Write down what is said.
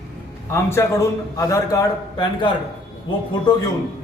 आमच्याकडून आधार card, pan card व photo घेऊन.